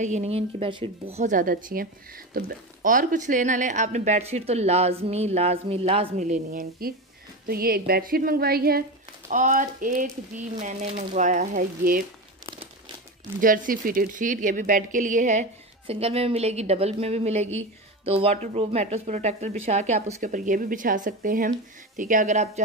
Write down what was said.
ये नहीं है, इनकी बेडशीट बहुत ज़्यादा अच्छी है। तो और कुछ लेना ले आपने, बेडशीट तो लाजमी लाजमी लाजमी लेनी है इनकी। तो ये एक बेडशीट मंगवाई है और एक जी मैंने मंगवाया है ये Jersey fitted sheet, ये भी बेड के लिए है, सिंगल में भी मिलेगी, डबल में भी मिलेगी। तो waterproof mattress protector बिछा के आप उसके ऊपर ये भी बिछा सकते हैं, ठीक है। अगर आप